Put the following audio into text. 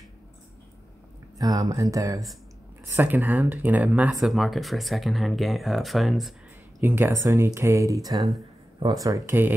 And there's secondhand, you know, a massive market for secondhand phones. You can get a Sony K8010, or sorry, K.